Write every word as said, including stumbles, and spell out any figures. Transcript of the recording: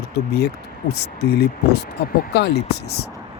Арт-об'єкт у стилі постапокаліпсис.